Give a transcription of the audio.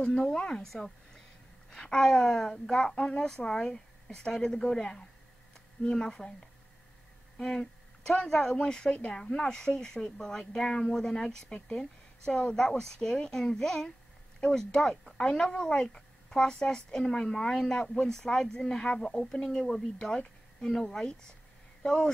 Was no line. So I got on the slide and started to go down. Me and my friend. And turns out it went straight down. Not straight straight, but like down more than I expected. So that was scary. And then it was dark. I never like processed in my mind that when slides didn't have an opening, it would be dark and no lights. So it was